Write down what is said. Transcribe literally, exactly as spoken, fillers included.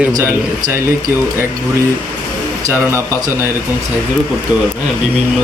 চাইলে- চাইলে কেউ এক ভরি, চার আনা, পাঁচ আনা এরকম সাইজেরও করতে পারবে। হ্যাঁ, বিভিন্ন।